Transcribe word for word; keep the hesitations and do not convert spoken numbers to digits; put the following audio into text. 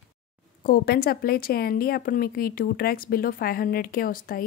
Coupons apply చేయండి, అప్పుడు మీకు ఈ two tracks below five హండ్రెడ్కే వస్తాయి.